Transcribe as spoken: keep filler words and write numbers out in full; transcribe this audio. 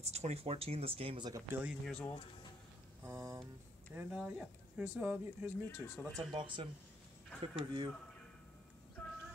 It's twenty fourteen. This game is like a billion years old. Um, and uh, yeah, here's uh, here's Mewtwo. So let's unbox him. Quick review.